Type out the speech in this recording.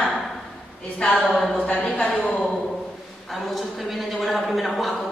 He estado en Costa Rica, yo, hay muchos que vienen de buenas a primeras, guau,